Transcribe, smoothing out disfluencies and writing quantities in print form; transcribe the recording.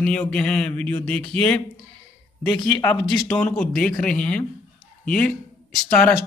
योग्य हैं। वीडियो देखिए। देखिए, आप जिस स्टोन को देख रहे हैं ये स्टार।